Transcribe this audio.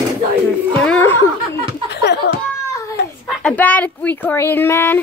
A bad recording, man.